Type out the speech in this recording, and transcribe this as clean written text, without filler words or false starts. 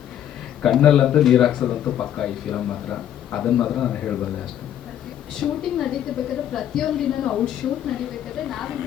ಕಣ್ಣಲ್ಲಂತೂ ನೀರು ಹಾಕ್ಸೋದಂತೂ ಪಕ್ಕ ಈ ಫಿಲಮ್ ಮಾತ್ರ. ಅದನ್ನು ಮಾತ್ರ ನಾನು ಹೇಳಬಲ್ಲೆ ಅಷ್ಟೇ. ಶೂಟಿಂಗ್ ನಡೀತಿರ್ಬೇಕಾದ್ರೆ ಪ್ರತಿಯೊಂದು ದಿನನೂ ಅವ್ಳು ಶೂಟ್ ನಡಿಬೇಕಾದ್ರೆ ನಾವಿಬ್ರು.